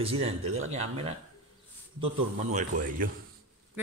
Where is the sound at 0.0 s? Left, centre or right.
Centre.